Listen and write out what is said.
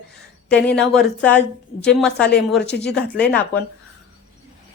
त्यांनी ना वरचा जे मसाले वरचे जे घातले ना आपण.